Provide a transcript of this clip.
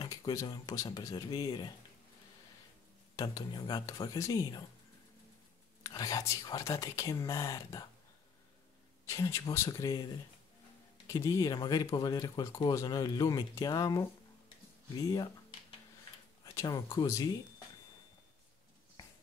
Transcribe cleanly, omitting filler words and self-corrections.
Anche questo non può sempre servire. Tanto il mio gatto fa casino. Ragazzi, guardate che merda. Cioè, non ci posso credere. Che dire, magari può valere qualcosa. Noi lo mettiamo via. Facciamo così.